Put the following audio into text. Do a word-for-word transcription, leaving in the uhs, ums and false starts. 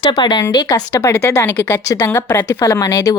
కష్టపడండి, కష్టపడితే దానికి ఖచ్చితంగా ప్రతిఫలం అనేది.